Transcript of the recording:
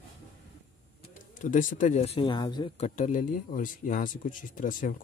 तो देख सकते हैं जैसे यहाँ से कटर ले लिए और यहाँ से कुछ इस तरह से हमको।